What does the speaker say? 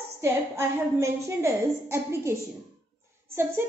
Step I have mentioned is application. सबसे